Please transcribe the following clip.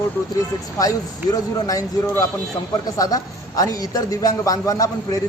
23650090वर आपण संपर्क साधा आणि इतर दिव्यांग बांधवांना पण प्रेरित.